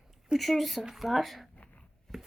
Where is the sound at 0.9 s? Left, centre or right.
Centre.